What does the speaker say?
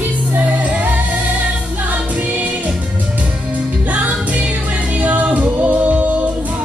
He says, love me with your whole heart.